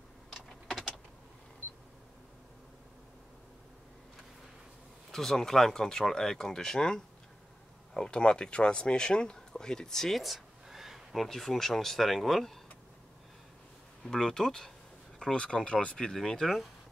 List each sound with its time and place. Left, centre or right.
0.3 s a sound: centre
5.1 s speech: centre
11.2 s speech: centre
14.0 s speech: centre
16.1 s speech: centre